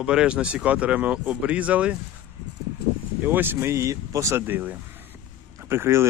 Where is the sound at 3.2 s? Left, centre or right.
Right.